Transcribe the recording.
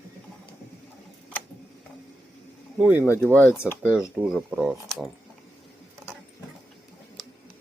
Ну і надівається теж дуже просто.